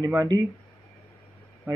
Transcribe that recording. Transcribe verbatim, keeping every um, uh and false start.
Mandi.